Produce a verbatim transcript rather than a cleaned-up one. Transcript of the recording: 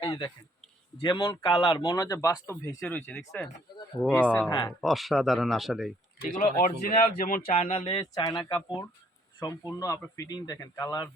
এই যে দেখেন, যেমন কালার মনে হচ্ছে বাস্তব ভেসে রয়েছে, দেখছেন? ওয়াও, হ্যাঁ। অসাধারণ আসলেই। এগুলো অরিজিনাল, যেমন চায়না লেস, চায়না কাপড়, সম্পূর্ণ আপনার ফিটিং দেখেন, কালার।